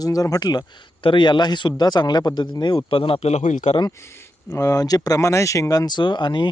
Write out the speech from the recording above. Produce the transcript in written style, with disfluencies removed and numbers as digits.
जर म्हटलं तर यालाही सुद्धा चांगल्या पद्धतीने उत्पादन आपल्याला होईल, कारण जे प्रमाण आहे शेंगांचं आणि.